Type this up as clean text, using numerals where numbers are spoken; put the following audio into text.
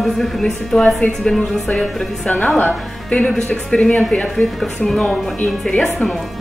В безвыходной ситуации тебе нужен совет профессионала, ты любишь эксперименты и открыта ко всему новому и интересному.